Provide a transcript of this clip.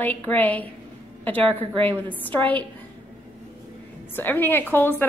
Light gray, a darker gray with a stripe. So everything at Kohl's that